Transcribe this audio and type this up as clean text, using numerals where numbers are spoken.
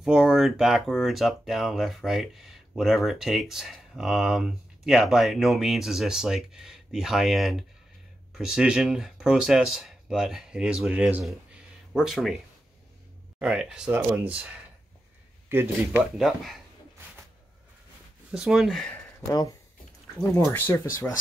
Forward, backwards, up, down, left, right, whatever it takes. Yeah, by no means is this like the high-end precision process, but it is what it is and it works for me. All right, so that one's good to be buttoned up. This one, well, a little more surface rust.